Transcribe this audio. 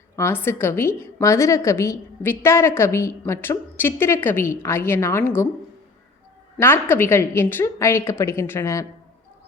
ஆசுகவி, மதுரகவி, வித்தாரகவி மற்றும் சித்திரக்கவி ஆகிய நான்கும் நாற்கவிகள் என்று அழைக்கப்படுகின்றன.